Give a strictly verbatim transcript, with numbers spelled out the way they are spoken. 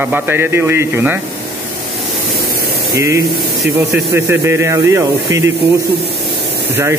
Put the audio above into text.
Bateria de lítio, né? E se vocês perceberem ali, ó, o fim de curso já